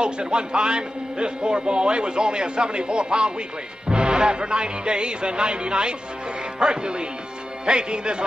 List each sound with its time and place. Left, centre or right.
0.0 s a man's voice: right